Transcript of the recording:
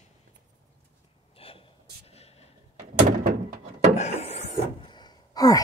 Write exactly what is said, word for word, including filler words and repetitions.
All right.